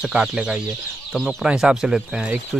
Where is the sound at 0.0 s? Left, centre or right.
Centre.